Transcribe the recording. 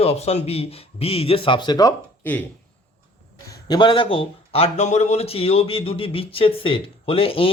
Option B, B is a subset of A. এবারে দেখো, 8 নম্বরে বলেছি, এ ও বি দুটি বিচ্ছেদ সেট হলে।